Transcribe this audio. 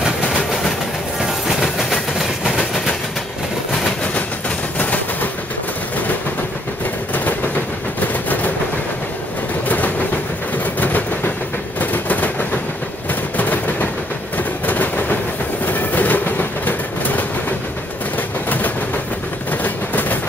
(no speech)